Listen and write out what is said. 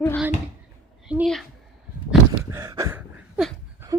Run. I need to.